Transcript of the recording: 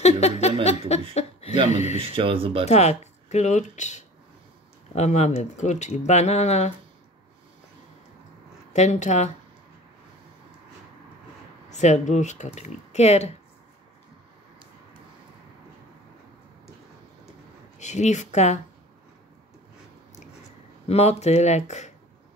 Diament byś chciała zobaczyć. Tak, klucz. A mamy klucz i banana. Tęcza. Serduszko, czyli kier. Śliwka. Motylek.